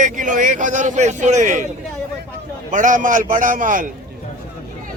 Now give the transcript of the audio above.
Kilo 1000 रुपये सुळे. बडा माल, बडा माल.